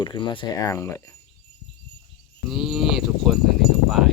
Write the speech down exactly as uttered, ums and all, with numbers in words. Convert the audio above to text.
ดขึ้นมาใส่อ่างเลย นี่ทุกคนอันนี้ก็ปลา